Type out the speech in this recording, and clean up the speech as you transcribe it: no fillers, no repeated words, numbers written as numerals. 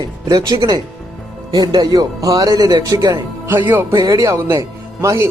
രക്ഷിക്കണേ, എന്റെ അയ്യോ, ആരേലും രക്ഷിക്കണേ, അയ്യോ പേടിയാവുന്നേ. മഹി.